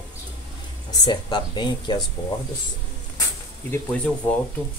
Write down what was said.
Acertar bem aqui as bordas. E depois eu volto.